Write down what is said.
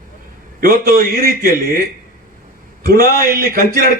ಇವತ್ತು ಈ ರೀತಿಯಲ್ಲಿ ಪುನಃ ಇಲ್ಲಿ ಕಂಚಿನಡ್ಕ.